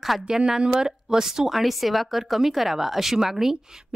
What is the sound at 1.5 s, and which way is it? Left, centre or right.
Speech, centre.